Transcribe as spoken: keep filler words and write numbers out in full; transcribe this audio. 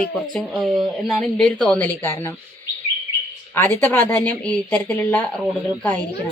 കുറച്ചും എന്നാണ് എന്റെ ഒരു തോന്നൽ. കാരണം ആദ്യത്തെ പ്രാധാന്യം ഈ ഇത്തരത്തിലുള്ള റോഡുകൾക്കായിരിക്കണം.